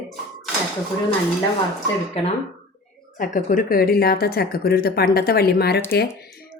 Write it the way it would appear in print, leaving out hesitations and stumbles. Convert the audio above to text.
ചക്കക്കുരു നല്ല വറുത്തെടുക്കണം. ചക്കക്കുരു കേടില്ലാത്ത ചക്കക്കുരു എടുത്ത് പണ്ടത്തെ വല്യമാരൊക്കെ.